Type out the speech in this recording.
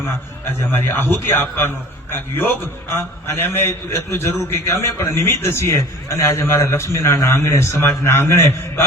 આજે અમારી આહુતિ આપવાનો યોગ, અને અમે એટલું જરૂર કે અમે પણ નિમિત્ત છીએ. અને આજે અમારા લક્ષ્મીનારાયણ આંગણે, સમાજના આંગણે.